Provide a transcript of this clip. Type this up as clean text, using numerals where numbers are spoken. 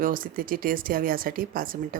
व्यवस्थित त्याची टेस्ट यावी यासाठी 5 मिनटं.